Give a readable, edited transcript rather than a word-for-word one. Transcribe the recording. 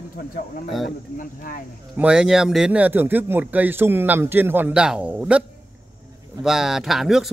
Thuần chậu năm nay năm thứ hai này. Mời anh em đến thưởng thức một cây sung nằm trên hòn đảo đất và thả nước.